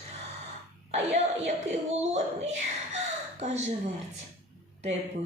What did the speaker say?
А я який голодний, каже Верть. Ти.